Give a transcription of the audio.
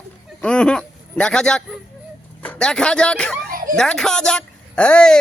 দেখা যাক, দেখা যাক, দেখা যাক। এই।